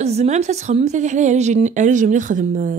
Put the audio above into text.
Tzemremt ad txedmemt a tiḥdayin régime-nni texdem.